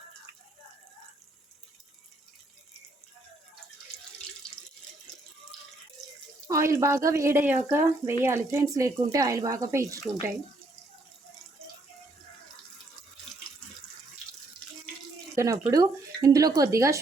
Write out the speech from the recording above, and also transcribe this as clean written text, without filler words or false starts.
Oil బాగా వేడయ్యాక వేయాలి ఫ్రెండ్స్, లేకుంటే ఆయిల్ బాగా పీల్చుకుంటాయి. అప్పుడు ఇందులో కొద్దిగా.